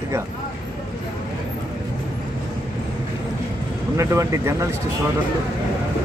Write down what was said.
ఉన్నటువంటి జర్నలిస్టు సోదరులు.